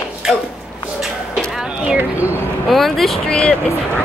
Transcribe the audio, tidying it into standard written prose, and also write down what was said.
Oh. Out here on the strip. It's hot.